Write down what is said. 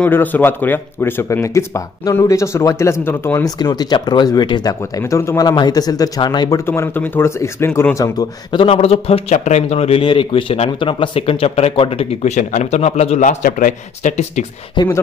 व्हिडिओला सुरुवात करूया. व्हिडिओ शेवटपर्यंत नक्कीच पहा. मित्रांनो, व्हिडिओच्या सुरुवातीलाच मित्रांनो तुम्हाला मी स्क्रीनवरती chapter wise weightage दाखवत आहे. मित्रांनो, तुम्हाला माहित असेल तर छान आहे, बट तुम्हाला मी थोडंसं एक्सप्लेन करून सांगतो. मित्रांनो, आपला जो फर्स्ट चॅप्टर आहे मित्रांनो लिनियर इक्वेशन, आणि मित्रांनो आपला सेकंड चॅप्टर आहे क्वाड्रेटिक इक्वेशन, आणि मित्रांनो आपला जो लास्ट चॅप्टर आहे स्टॅटिस्टिक्स. हे मित्रांनो.